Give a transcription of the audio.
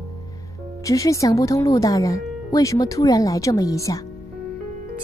只是想不通陆大人为什么突然来这么一下。